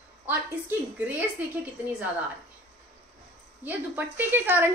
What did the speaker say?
और इसकी ग्रेस देखिए कितनी ज्यादा आ रही है। ये दुपट्टे के कारण।